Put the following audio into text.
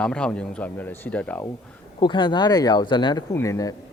နားမထောင်ချင်ဘူးဆိုတာမျိုးလည်းရှိတတ်တာ။ကိုခံစားရတဲ့အရာကိုဇာတ်လမ်းတစ်ခုအနေနဲ့။